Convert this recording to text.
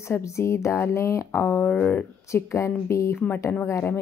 सब्ज़ी, दालें और chicken, beef, mutton वगैरह में।